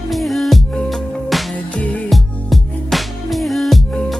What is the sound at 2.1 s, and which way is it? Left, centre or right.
Music, centre.